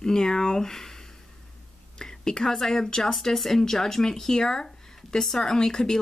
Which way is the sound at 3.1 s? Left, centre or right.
Centre.